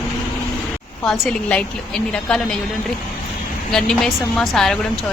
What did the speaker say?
Fall ceiling లైట్లు ఎన్ని రకాలు ఉన్నాయి చూడండి. గండి మైసమ్మ, సారగూడెం.